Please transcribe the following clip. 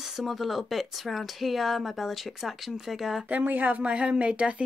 Some other little bits around here, my Bellatrix action figure. Then we have my homemade Death